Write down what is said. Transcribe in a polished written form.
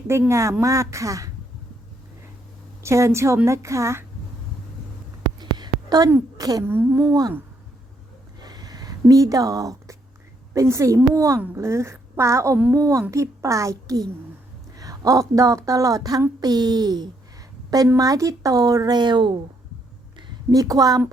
ได้งามมากค่ะ เชิญชมนะคะ ต้นเข็มม่วง มีดอกเป็นสีม่วงหรือฟ้าอมม่วงที่ปลายกิ่ง ออกดอกตลอดทั้งปี เป็นไม้ที่โตเร็ว มีความ